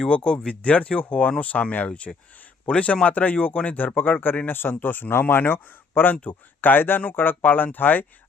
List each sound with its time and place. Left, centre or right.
0.1 s speech: left
1.9 s speech: left
4.4 s speech: left